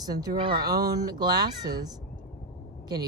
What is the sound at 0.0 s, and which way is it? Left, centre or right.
Speech, centre.